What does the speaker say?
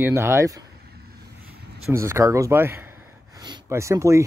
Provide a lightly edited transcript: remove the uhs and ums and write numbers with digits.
In the hive, as soon as this car goes by, by simply